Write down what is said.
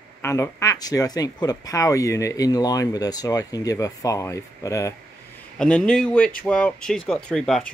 And I've actually, I think, put a power unit in line with her so I can give her 5. But and the new witch, well, she's got 3 batteries.